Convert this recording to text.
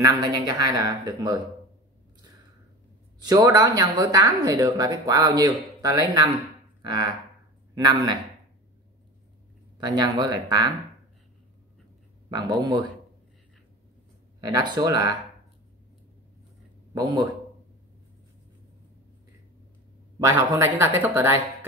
5 ta nhân cho 2 là được 10. Số đó nhân với 8 thì được là kết quả bao nhiêu? Ta lấy 5, 5 này ta nhân với lại 8 bằng 40. Thì đáp số là 40. Bài học hôm nay chúng ta kết thúc tại đây.